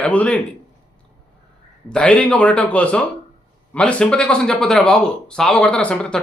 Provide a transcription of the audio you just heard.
అవి వదిలేయండి. ధైర్యంగా ఉండటం కోసం మళ్ళీ సింపతి కోసం చెప్పొద్దురా బాబు, సావ కొడతారా సింపతి.